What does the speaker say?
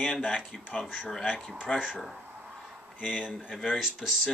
Hand acupuncture, acupressure, in a very specific.